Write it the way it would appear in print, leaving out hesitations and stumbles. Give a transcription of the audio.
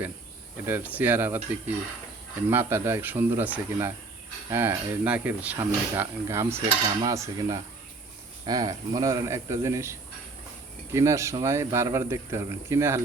এটার চেহারা পাতি কি, মাথাটা সুন্দর আছে কিনা, হ্যাঁ, এই নাকের সামনে গামা আছে কিনা। হ্যাঁ, মনে করেন একটা জিনিস কেনার সময় বারবার দেখতে পারবেন, কিনে।